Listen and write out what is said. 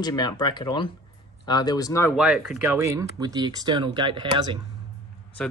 Engine mount bracket on, there was no way it could go in with the external gate housing. So